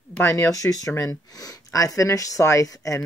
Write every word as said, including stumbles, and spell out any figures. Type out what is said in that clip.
By Neal Shusterman. I finished Scythe and